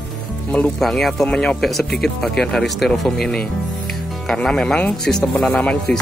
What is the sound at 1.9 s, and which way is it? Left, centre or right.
Speech, centre.